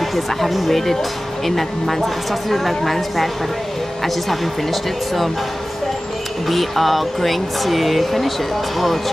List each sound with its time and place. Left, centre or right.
0.1 s speech: centre
6.5 s speech: centre